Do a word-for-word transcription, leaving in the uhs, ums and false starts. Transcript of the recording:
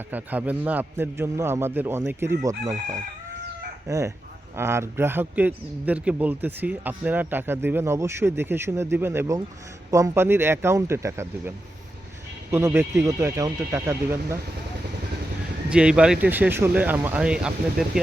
টাকা খাবেন না, আপনার জন্য আমাদের অনেকেরই বদনাম হয়। হ্যাঁ, আর গ্রাহকদেরকে বলতেছি, আপনারা টাকা দিবেন অবশ্যই দেখে শুনে দিবেন এবং কোম্পানির অ্যাকাউন্টে টাকা দিবেন, কোনো ব্যক্তিগত অ্যাকাউন্টে টাকা দিবেন না। যে এই বাড়িটা শেষ হলে আমি আপনাদেরকে।